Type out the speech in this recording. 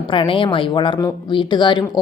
പ്രണയമായി വളർന്നു. വീട്ടുകാരും.